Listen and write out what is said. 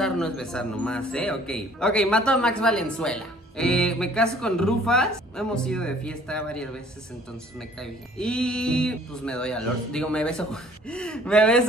No es besar nomás, ¿eh? Ok. Ok, mato a Max Valenzuela. Me caso con Rufas. Hemos ido de fiesta varias veces, entonces me cae bien. Y pues me doy a Lord. Digo, me beso. Me beso.